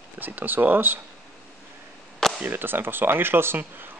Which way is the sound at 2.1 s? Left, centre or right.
Centre.